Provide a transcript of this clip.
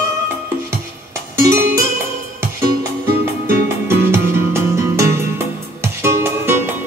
(no speech)